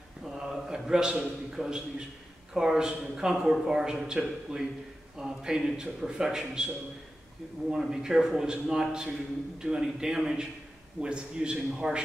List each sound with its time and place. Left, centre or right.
0.5 s a man's voice: centre
7.7 s a man's voice: centre